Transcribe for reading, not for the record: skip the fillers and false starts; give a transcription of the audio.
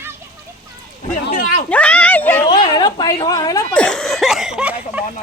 เอา โอ้ยแล้วไปถอยแล้วไป ส่งได้สมอนหน่อย